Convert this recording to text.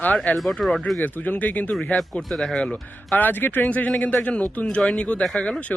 আর Alberto Rodriguez দুজনকেই কিন্তু rehab করতে দেখা গেল। আর আজকে ট্রেনিং সেশনে কিন্তু একজন নতুন জয়নিংও দেখা গেল, সে